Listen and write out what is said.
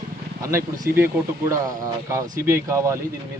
అన్న ఇప్పుడు సిబిఐ కోర్టుకు కూడా సిబిఐ కావాలి దీని మీద.